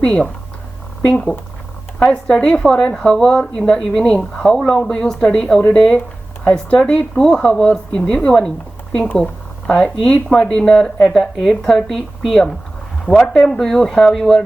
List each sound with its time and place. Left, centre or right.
0.0 s speech: centre
2.0 s speech: centre
5.5 s speech: left